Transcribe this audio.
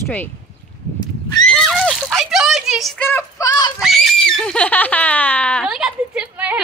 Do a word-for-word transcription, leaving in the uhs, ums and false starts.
Straight. I told you she's gonna pop it. I only got the tip of my head.